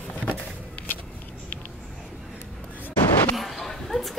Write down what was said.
Let's